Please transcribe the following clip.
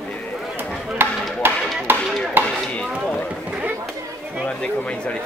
Les bois et tout, les routiers et tout. Je me demandais comment ils allaient.